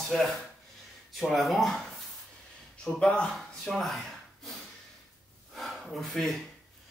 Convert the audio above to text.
Transfert sur l'avant, je repars sur l'arrière. On le fait.